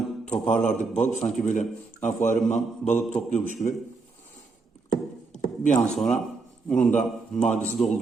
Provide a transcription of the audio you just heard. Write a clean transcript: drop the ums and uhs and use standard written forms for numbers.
Toparlardık balık, sanki böyle akvaryumdan balık topluyormuş gibi. Bir an sonra onun da vadesi doldu.